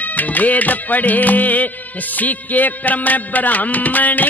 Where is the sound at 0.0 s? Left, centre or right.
Left.